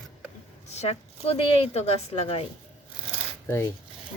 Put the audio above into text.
সাক্ষ্য দিয়েই তো গাছ লাগাই। তাই।